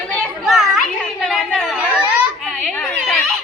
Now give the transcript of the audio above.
1, 2,